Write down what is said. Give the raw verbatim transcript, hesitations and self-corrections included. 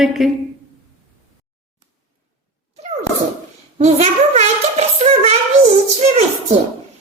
Друзі, не забувайте про слова ввічливості.